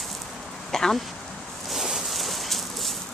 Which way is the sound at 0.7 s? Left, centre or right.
Centre.